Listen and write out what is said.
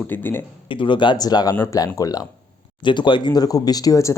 ছুটির দিনে এই দুটো গাছ লাগানোর প্ল্যান করলাম। যেহেতু কয়েকদিন ধরে খুব বৃষ্টি হয়েছে।